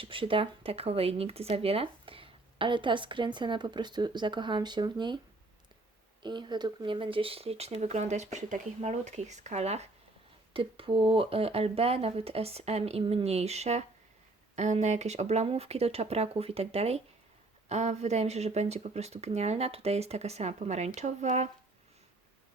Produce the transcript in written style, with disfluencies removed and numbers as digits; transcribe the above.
Przyda, takowej nigdy za wiele. Ale ta skręcona, po prostu zakochałam się w niej. I według mnie będzie ślicznie wyglądać przy takich malutkich skalach typu LB, nawet SM i mniejsze, na jakieś oblamówki do czapraków i tak dalej. A wydaje mi się, że będzie po prostu genialna. Tutaj jest taka sama pomarańczowa.